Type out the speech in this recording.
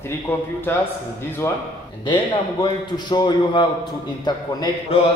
Three computers in this one, and then I'm going to show you how to interconnect.